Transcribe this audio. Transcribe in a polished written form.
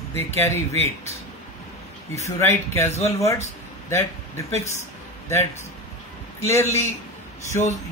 They carry weight. If you write casual words, that depicts, that clearly shows.